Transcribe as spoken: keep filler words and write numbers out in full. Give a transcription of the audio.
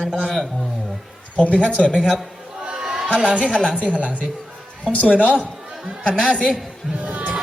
โอ้ผมพี่แคทสวยไหมครับ หันหลังสิหันหลังสิหันหลังสิผมสวยเนาะหันหน้าสิ